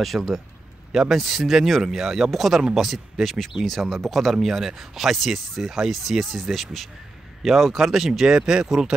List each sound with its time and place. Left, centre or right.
0.1 s speech: centre
1.1 s speech: centre